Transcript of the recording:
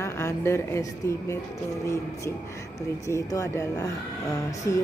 Underestimate kelinci. Kelinci itu adalah.